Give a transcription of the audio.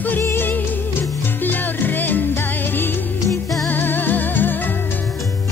La horrenda herida.